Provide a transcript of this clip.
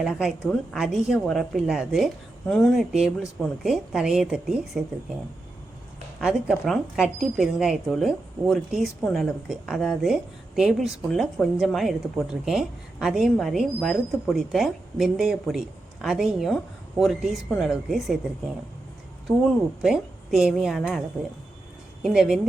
மிளகாய்த்தூள் அதிக உரப்பில்லாது 3 டேபிள் ஸ்பூனுக்கு தலையை தட்டி சேர்த்துருக்கேன். அதுக்கப்புறம் கட்டி பெருங்காயத்தூள் 1 டீஸ்பூன் அளவுக்கு, அதாவது டேபிள் ஸ்பூனில் கொஞ்சமாக எடுத்து போட்டிருக்கேன். அதே மாதிரி வறுத்து பொடித்த வெந்தய பொடி அதையும் 1 டீஸ்பூன் அளவுக்கு சேர்த்துருக்கேன். தூள் உப்பு தேவையான அளவு. இந்த வெந்தய